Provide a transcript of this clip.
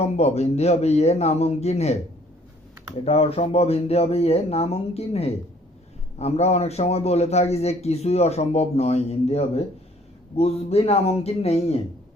অসম্ভব, হিন্দি হবে ইয়ে নামুমকিন হে। এটা অসম্ভব, হিন্দি হবে ইয়ে নামুমকিন হে। আমরা অনেক সময় বলে থাকি যে কিছুই অসম্ভব নয়, হিন্দি হবে কুছ ভি নামুমকিন নেই হে।